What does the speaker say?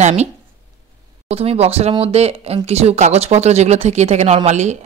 আমি প্রথমে বক্সের মধ্যে কিছু কাগজপত্র যেগুলো থেকে থাকে নর্মালি।